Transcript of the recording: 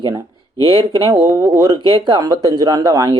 ஏற்கனவே ஒரு கேக்கு 55 ரூபான்னு தான் வாங்கி.